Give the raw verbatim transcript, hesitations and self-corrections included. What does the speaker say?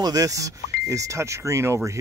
All of this is touchscreen over here.